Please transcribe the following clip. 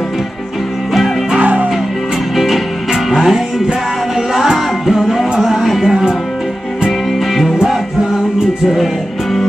I ain't got a lot, but all I got, you're welcome to it.